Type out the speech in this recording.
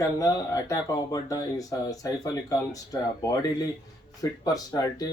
కన్నా అటాక్ అవ్వబడ్డ ఈ Saif Ali Khan bodily fit personality.